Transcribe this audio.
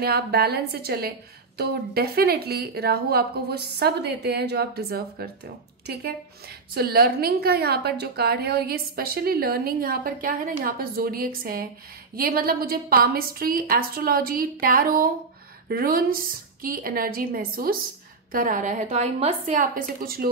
आप बैलेंस से चले तो डेफिनेटली राहु आपको वो सब देते हैं जो आप डिजर्व करते हो, ठीक है। सो लर्निंग का यहाँ पर जो कार्ड है, और ये स्पेशली लर्निंग यहाँ पर क्या है ना, यहाँ पर जोडियक्स हैं, ये मतलब मुझे palmistry, astrology, tarot, runes की एनर्जी महसूस करा रहा है। तो I must say आप में से कुछ लोग।